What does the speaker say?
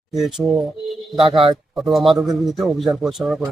চোর, ডাকাত অথবা মাদকের বিরুদ্ধে অভিযান পরিচালনা করে।